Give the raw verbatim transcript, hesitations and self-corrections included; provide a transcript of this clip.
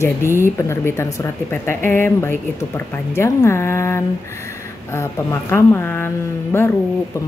Jadi penerbitan surat I P T M baik itu perpanjangan, pemakaman baru,